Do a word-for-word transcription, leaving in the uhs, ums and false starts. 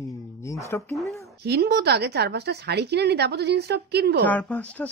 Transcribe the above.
Jeans top কিনবি না? কিনবো তো, আগে চার পাঁচটা শাড়ি কিনে নি, তারপর তো জিন্স টপ কিনবো। চার পাঁচটা।